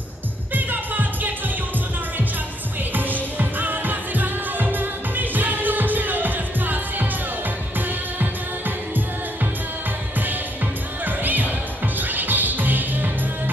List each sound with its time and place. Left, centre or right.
0.6 s music: right
2.9 s music: right
8.2 s music: right
11.1 s music: right